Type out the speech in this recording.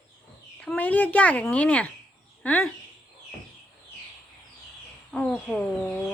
ทำไมเรียกยากอย่างนี้เนี่ย ฮะ โอ้โห